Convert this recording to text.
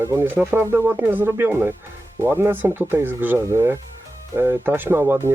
On jest naprawdę ładnie zrobiony. Ładne są tutaj zgrzewy. Taśma ładnie